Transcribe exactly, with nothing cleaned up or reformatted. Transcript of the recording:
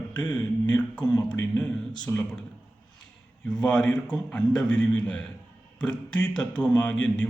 நிற்கும் அப்படின்னு சொல்லப்படுது. இவ்வாறு இருக்கும் அண்ட விரிவில் பிருத்வி தத்துவமாகிய.